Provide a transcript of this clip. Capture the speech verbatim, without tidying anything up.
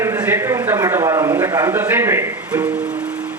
అంతసేపే ఉంటామట వాళ్ళ ముంగట, అంతసేపే.